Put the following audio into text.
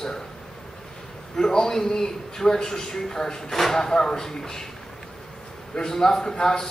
You'd only need 2 extra streetcars for 2.5 hours each. There's enough capacity.